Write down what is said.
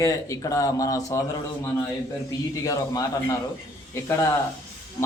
ఇక్కడ మన సోదరుడు మన ఏం పేరు PET గారు ఒక మాట అన్నారు. ఇక్కడ.